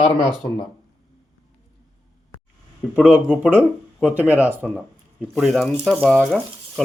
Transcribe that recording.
కారం వేస్తున్నా. ఇప్పుడు ఒక గుప్పుడు కొత్తిమీర వేస్తున్నా. ఇప్పుడు ఇదంతా బాగా.